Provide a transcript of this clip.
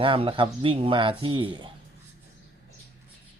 งามนะครับ วิ่งมาที่